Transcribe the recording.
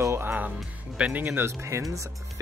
So bending in those pins